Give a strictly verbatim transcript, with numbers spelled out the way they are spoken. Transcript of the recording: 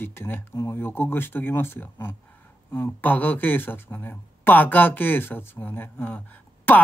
ってね、もう予告しときますよ。うん。うん、バカ警察がね、バカ警察がね、うん。バ